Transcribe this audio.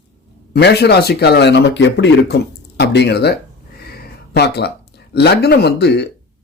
மேஷராசிக்காரர்களை நமக்கு எப்படி இருக்கும் அப்படிங்கிறத பார்க்கலாம். லக்னம் வந்து